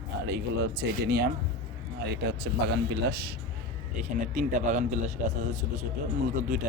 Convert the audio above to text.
আর এইগুলো হচ্ছে এডেনিয়াম, আর এটা হচ্ছে বাগান বিলাস। এখানে তিনটা বাগান বিলাস গাছ আছে ছোট ছোট, মূলত দুইটা।